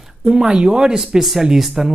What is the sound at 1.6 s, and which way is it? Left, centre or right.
Speech, centre.